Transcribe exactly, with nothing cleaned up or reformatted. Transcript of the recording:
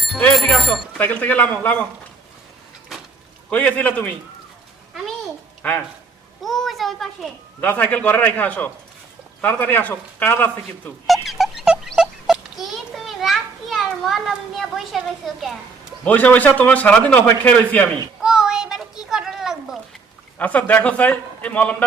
এই এদিকে আসো, সাইকেল থেকে লামো লামো। কই গেছিলা তুমি? আমি? হ্যাঁ। ওই যে ওই পাশে। যা সাইকেল ঘরে রেখে আসো, তাড়াতাড়ি আসো, কাজ আছে কিন্তু। কি তুমি রাখি আর মলম নিয়ে বসে রইছো কে? বৈশা বৈশা তোমার সারাদিন অপেক্ষায় রয়েছি আমি। কো এবার কি করার লাগবো? আচ্ছা দেখো চাই এই মলমটা।